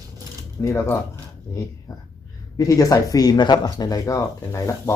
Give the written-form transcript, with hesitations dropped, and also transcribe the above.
นี่เราก็นี่ วิธีจะใส่ฟิล์มนะครับไหนๆก็ไหนๆละบอก